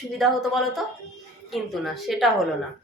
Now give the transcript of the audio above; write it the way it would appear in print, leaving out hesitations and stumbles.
সুবিধা হতো বলো তো? কিন্তু না, সেটা হলো না।